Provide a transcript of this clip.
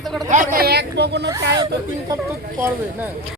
হ্যাঁ, তাই এক বগনা চায়ে তো 3 কাপ তো পড়বে না।